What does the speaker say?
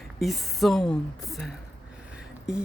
І сонце, і